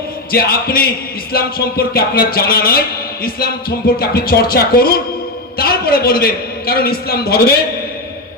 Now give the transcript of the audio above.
যে আপনি ইসলাম সম্পর্কে আপনার জানা নাই, ইসলাম সম্পর্কে আপনি চর্চা করুন, তারপরে বলবেন। কারণ ইসলাম ধর্মে।